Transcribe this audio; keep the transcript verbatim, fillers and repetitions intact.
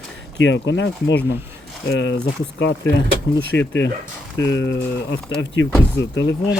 Kia Connect, можна е, запускати, глушити е, автівку з телефона.